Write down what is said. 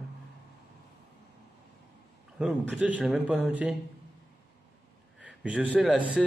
Oh, peut-être je l'ai même pas noté. Mais je sais, la C.